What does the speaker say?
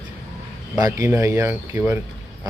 બાકીના અહીંયા કેવળ.